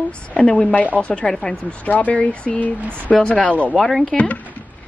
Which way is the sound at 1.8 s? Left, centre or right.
Left.